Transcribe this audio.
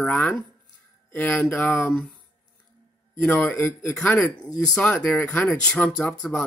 On, and you know, it kind of, you saw it there, it kind of jumped up to about